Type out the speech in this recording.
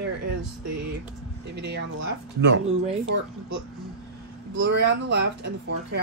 There is the DVD on the left. No. Blu-ray. Blu-ray on the left and the 4K.